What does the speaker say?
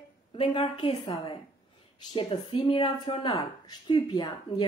dhe ngarkesave, shqetësimi racional, shtypja.